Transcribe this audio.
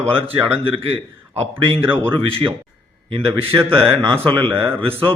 வளர்ச்சி அடைஞ்சிருக்கு அப்படிங்கிற ஒரு விஷயம். இந்த விஷயத்த நான் சொல்லல, ரிசர்வ்.